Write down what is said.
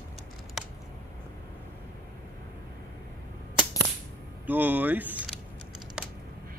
2.